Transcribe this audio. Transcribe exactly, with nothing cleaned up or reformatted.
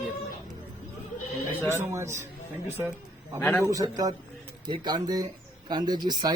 घेतलंय. Thank you so much, thank you sir. आपण बघू शकतात हे कांदे, कांद्याची साईज.